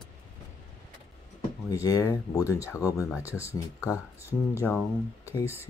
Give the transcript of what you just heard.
이제 모든 작업을 마쳤으니까 순정 케이스.